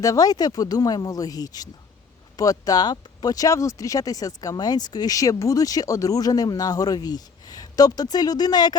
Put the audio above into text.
Давайте подумаємо логічно. Потап почав зустрічатися з Каменською, ще будучи одруженим на Горовій. Тобто це людина, яка